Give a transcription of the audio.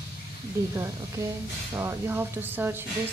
Digger. Okay, so you have to search this.